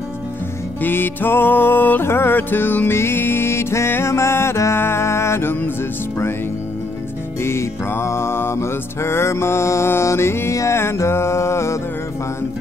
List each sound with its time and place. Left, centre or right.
0.8 s music: left
7.4 s music: left
10.5 s music: left
10.8 s music: left